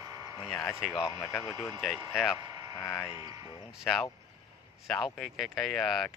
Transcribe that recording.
Ngôi nhà ở Sài Gòn này các cô chú anh chị thấy không? 2 4 6 6 cái.